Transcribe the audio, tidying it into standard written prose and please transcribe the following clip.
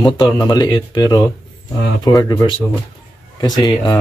Motor na maliit pero forward reversible. Kasi